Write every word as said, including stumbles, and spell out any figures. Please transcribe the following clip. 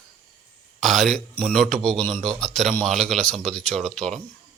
ആര് മുന്നോട്ട് പോകുന്നുണ്ടോ അത്തരം ആളുകളെ സംബന്ധിച്ചിടത്തോളം.